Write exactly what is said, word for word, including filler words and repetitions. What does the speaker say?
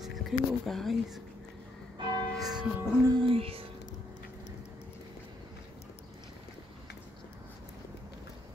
This is cool, guys. So nice.